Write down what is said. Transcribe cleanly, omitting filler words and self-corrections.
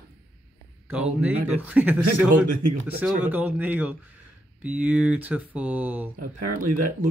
Golden Eagle. Yeah, the silver, Golden Eagle. The silver Golden Eagle. Beautiful. Apparently that looks.